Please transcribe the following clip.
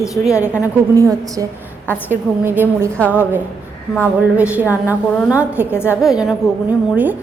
খিচুড়ি, আর এখানে ঘুগনি হচ্ছে। আজকে ঘুগনি দিয়ে মুড়ি খাওয়া হবে। মা বললো বেশি রান্না করো না, থেকে যাবে, ওই জন্য ঘুগনি মুড়ি।